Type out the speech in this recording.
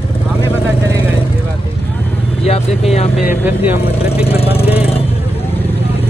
हमें पता चलेगा ये बात है। ये आप देखें यहाँ पे फिर से हम ट्रैफिक में फंस गए।